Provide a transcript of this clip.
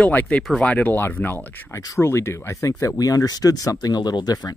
Like they provided a lot of knowledge. I truly do. I think that we understood something a little different.